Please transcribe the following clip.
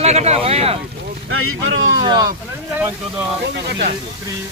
ઈ કરો. 5, 10, 20, 30.